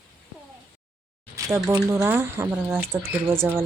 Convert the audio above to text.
তা বন্ধুরা, আমরা রাস্তাত ঘুরবা যাওয়া।